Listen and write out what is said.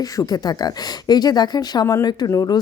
সুখে থাকার। এই যে দেখেন সামান্য একটু নুডলস।